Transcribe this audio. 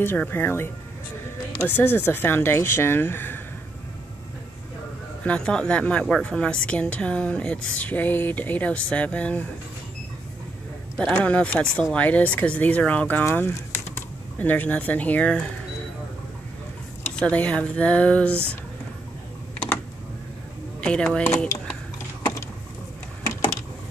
These are apparently, well, it says it's a foundation, and I thought that might work for my skin tone. It's shade 807, but I don't know if that's the lightest because these are all gone and there's nothing here. So they have those, 808.